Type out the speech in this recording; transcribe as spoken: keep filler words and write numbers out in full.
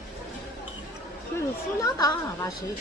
그래도 순하다, 맛이.